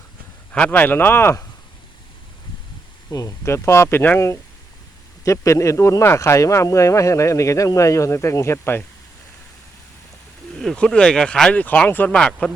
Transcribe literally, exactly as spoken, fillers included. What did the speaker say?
หัดไว้แล้วเนาะ อืมเกิดพอเป็นหยัง เจ็บเป็นเอ็นอุ่นมาไข่มาเมื่อยมาเฮ็ดไหนอันนี้ก็ยังเมื่อยอยู่แต่งเฮ็ดไป คุณเอื้อยก็ขายของส่วนมากเพิ่น